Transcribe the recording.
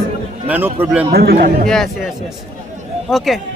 No problem. Yes, yes, yes. Okay.